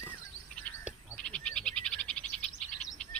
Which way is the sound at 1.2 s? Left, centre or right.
Centre.